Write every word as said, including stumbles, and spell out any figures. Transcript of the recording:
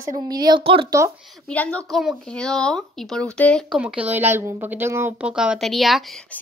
Hacer un video corto mirando cómo quedó y por ustedes cómo quedó el álbum, porque tengo poca batería.